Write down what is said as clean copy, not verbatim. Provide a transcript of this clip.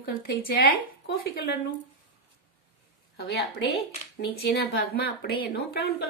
થઈ જાય? કોફી કલરનું. હવે આપણે નીચેના ભાગમાં આપણે એનો બ્રાઉન કલર.